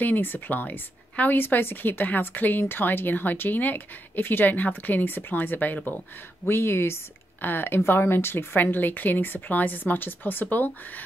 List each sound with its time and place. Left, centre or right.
0.0 s a woman's voice: left